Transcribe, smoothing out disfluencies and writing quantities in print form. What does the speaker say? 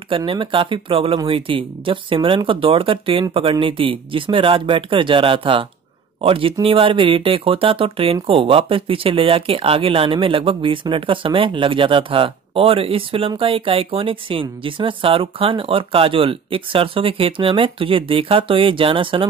करने में काफी प्रॉब्लम हुई थी, जब सिमरन को दौड़कर ट्रेन पकड़नी थी जिसमें राज बैठकर जा रहा था, और जितनी बार भी रीटेक होता तो ट्रेन को वापस पीछे ले जाके आगे लाने में लगभग 20 मिनट का समय लग जाता था। और इस फिल्म का एक आइकॉनिक सीन जिसमें शाहरुख खान और काजोल एक सरसों के खेत में हमें तुझे देखा तो ये जाना सनम।